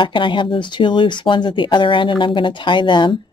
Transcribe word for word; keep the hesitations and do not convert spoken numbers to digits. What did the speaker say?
And I have those two loose ones at the other end, and I'm gonna tie them.